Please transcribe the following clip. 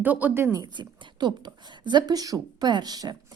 До одиниці. Тобто запишу перше.